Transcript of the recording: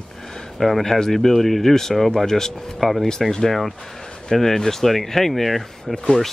And has the ability to do so by just popping these things down and then just letting it hang there. And of course,